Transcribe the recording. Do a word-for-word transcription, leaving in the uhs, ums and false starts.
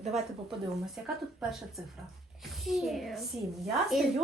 Давайте подивимося, яка тут перша цифра? Сім. Сім. Я стою.